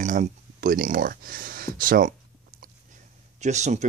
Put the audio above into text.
And I'm bleeding more. So, just some food.